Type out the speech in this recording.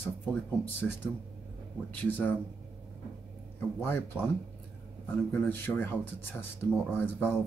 It's a fully pumped system, which is a Wireplan, and I'm going to show you how to test the motorized valve.